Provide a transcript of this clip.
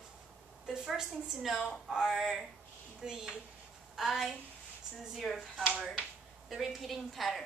The first things to know are the I to the 0 power, the repeating pattern.